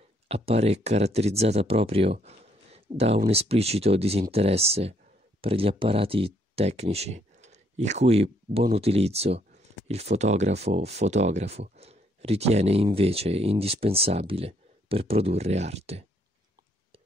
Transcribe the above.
Appare caratterizzata proprio da un esplicito disinteresse per gli apparati tecnici, il cui buon utilizzo il fotografo-fotografo ritiene invece indispensabile per produrre arte.